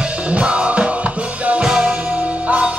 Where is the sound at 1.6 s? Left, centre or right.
Right.